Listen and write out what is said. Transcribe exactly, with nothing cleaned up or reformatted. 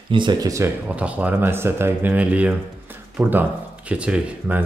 İndi isə keçək otaqları mən sizə təqdim eləyim. Buradan keçirik.